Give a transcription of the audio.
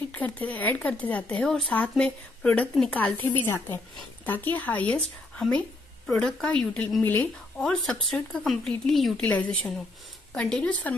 Add करते जाते हैं और साथ में प्रोडक्ट निकालते भी जाते हैं ताकि हाईएस्ट हमें प्रोडक्ट का मिले और सबस्ट्रेट का कम्प्लीटली यूटिलाइजेशन हो। कंटिन्यूस।